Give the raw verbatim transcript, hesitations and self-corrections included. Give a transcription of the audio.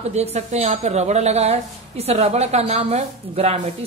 पे देख सकते हैं यहाँ पे रबड़ लगा है, इस रबड़ का नाम है ग्रामेट।